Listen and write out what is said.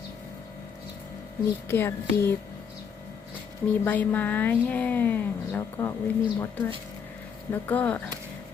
มีแกบดิบ มีใบไม้แห้ง แล้วก็อุ้ยมีมดด้วย แล้วก็